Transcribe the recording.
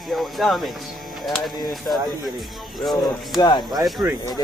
Yo, damage. Yeah, this yo, God. I pray.